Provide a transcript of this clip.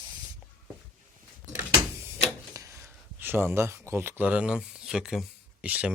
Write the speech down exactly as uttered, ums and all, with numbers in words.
Şu anda koltuklarının söküm işlemi.